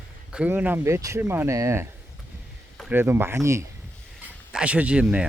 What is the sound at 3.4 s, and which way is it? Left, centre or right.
Speech, right.